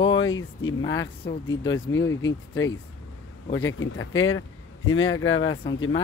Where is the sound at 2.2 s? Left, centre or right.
Left.